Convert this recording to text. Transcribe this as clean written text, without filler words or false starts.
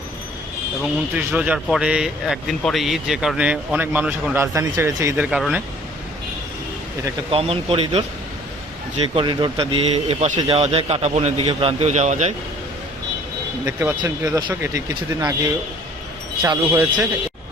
এবং 29 রোজার পরে একদিন পরে ঈদ, যে কারণে অনেক মানুষ এখন রাজধানী ছেড়েছে ঈদের কারণে। এটা একটা কমন করিডোর, যে করিডোরটা দিয়ে এপাশে যাওয়া যায়, কাটাবনের দিকে প্রান্তেও যাওয়া যায়। দেখতে পাচ্ছেন প্রিয় দর্শক, এটি কিছুদিন আগে চালু হয়েছে।